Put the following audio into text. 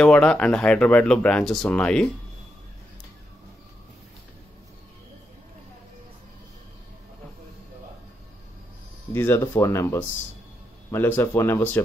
Vijayawada and హైదరాబాద్లో branches ఉన్నాయి. These are the phone numbers. మళ్ళీ ఒకసారి ఫోన్ నెంబర్స్.